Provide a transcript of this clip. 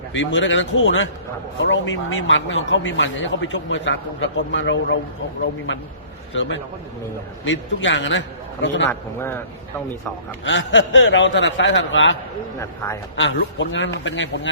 ฝีมือได้กันทั้งคู่นะของเรามีหมัดไหมของเขามีหมัดอย่างนี้เขาไปชกมวยสากลมาเรามีหมัดเสริมไหม มีครับ มีทุกอย่างอะนะ เขามีหมัดผมก็ต้องมีศอกครับ อ่ะ เราถนัดซ้ายถนัดขวา ถนัดซ้ายครับ อ่ะผลงานเป็นไงผลงาน